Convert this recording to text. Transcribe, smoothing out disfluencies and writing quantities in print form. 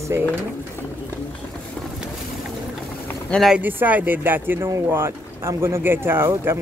Saying. And I decided that, you know what, I'm going to get out. I'm